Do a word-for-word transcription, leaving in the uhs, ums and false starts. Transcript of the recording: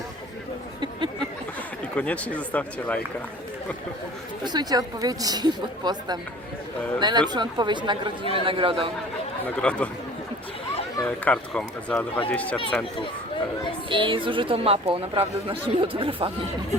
I koniecznie zostawcie lajka. Wpisujcie odpowiedzi pod postem. E, Najlepszą odpowiedź nagrodzimy nagrodą. Nagrodą. E, Kartką za dwadzieścia centów. E, I zużytą mapą, naprawdę z naszymi autografami.